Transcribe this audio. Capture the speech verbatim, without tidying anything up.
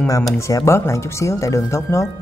Nhưng mà mình sẽ bớt lại chút xíu tại đường thốt nốt.